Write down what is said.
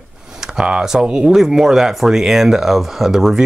So we'll leave more of that for the end of the review.